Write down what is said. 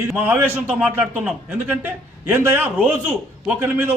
మా ఆవేశంతో మాట్లాడుతున్నాం. ఎందుకంటే ఏందయ్యా రోజు ఒకరి మీద.